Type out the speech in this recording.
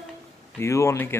You only can.